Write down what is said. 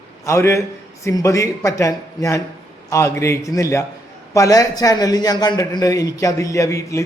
ആ ഒരു സിമ്പതി പറ്റാൻ ഞാൻ ആഗ്രഹിക്കുന്നില്ല. പല ചാനലിലും ഞാൻ കണ്ടിട്ടുണ്ട്, എനിക്കതില്ല, വീട്ടിൽ.